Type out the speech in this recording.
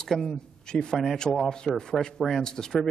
Chief Financial Officer of Fresh Brands Distributors.